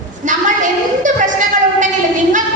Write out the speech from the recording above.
നമ്മൾ എന്ത് പ്രശ്നങ്ങളുണ്ടെങ്കിലും നിങ്ങൾ.